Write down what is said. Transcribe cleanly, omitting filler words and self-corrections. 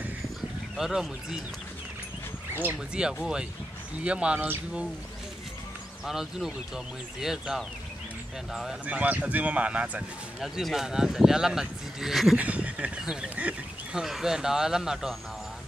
Oro mũsii. Ngũa mũsii akũwa ĩ. Iye mwana ũsu vau. Mwana ũsu nũkwĩswa mwĩsĩ e sawa. Ve ndawa ĩla Azima ma nasali. Asu ma nasali ala masindie. Ve ndawa ĩla matonawa.